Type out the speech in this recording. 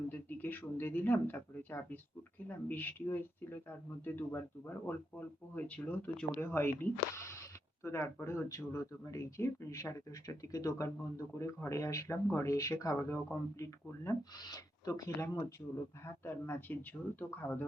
সন্ধ্যের দিকে সন্ধে দিলাম, তারপরে চা বিস্কুট খেলাম। বৃষ্টিও এসেছিলো তার মধ্যে দুবার দুবার, অল্প অল্প হয়েছিল, তো জোরে হয়নি। তো তারপরে হচ্ছে হলো তোমার এই যে 10:30টার দিকে দোকান বন্ধ করে ঘরে আসলাম। ঘরে এসে খাওয়া দাওয়া কমপ্লিট করলাম। তো খেলাম হচ্ছে হলো ভাত আর মাছের ঝোল। তো খাওয়া দাওয়া।